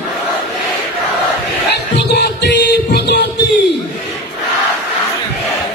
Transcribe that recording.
Pragati, Pragati.